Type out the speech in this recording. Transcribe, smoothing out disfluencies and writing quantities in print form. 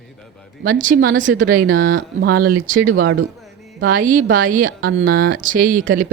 మంచి మనసెదురైన మాలలిచ్చెడివాడు. బాయి బాయి అన్న చేయి కలిపి.